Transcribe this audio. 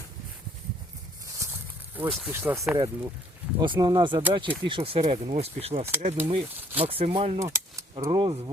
Ось пішла всередину. Основна задача ті, що всередину. Ось пішла всередину. Ми максимально розводимо.